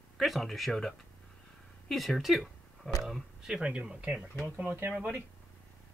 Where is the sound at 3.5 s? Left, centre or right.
Centre.